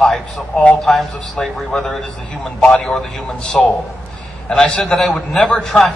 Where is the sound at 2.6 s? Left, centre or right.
Centre.